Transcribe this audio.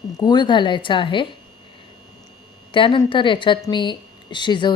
गूळ घालायचा आहे. त्यानंतर याच्यात मी शिजव.